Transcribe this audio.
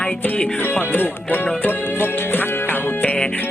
จี้ คลอดลูกบนรถพบพระเก่าแก่